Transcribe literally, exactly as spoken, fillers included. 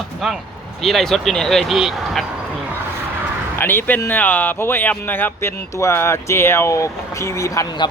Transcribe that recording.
น้องพี่ไลฟ์สดอยู่เนี่ยเอ้ยพี่อัดนี่ อันนี้เป็นเอ่อ power amp นะครับ เป็นตัว เจ แอล พี วี พันครับ